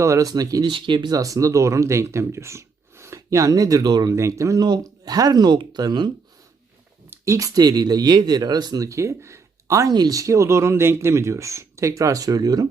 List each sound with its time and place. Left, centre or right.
0.0 s speech: right
0.7 s speech: right
1.1 s speech: right
4.1 s speech: right
4.6 s speech: right
7.3 s speech: right
9.9 s speech: right